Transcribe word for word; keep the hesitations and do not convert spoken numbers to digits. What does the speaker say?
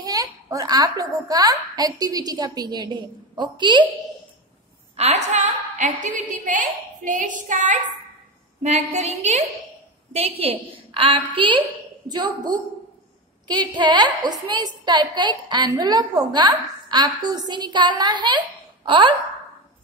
है और आप लोगों का एक्टिविटी का पीरियड है। ओके, आज हम एक्टिविटी में flash cards make करेंगे। देखिए, आपकी जो बुक किट है उसमें इस टाइप का एक एनवेलप होगा, आपको उसे निकालना है और।